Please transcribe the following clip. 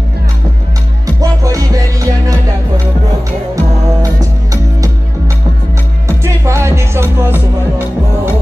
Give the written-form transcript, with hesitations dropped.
One for the belly, another for the broken heart. Three for addiction, for someone.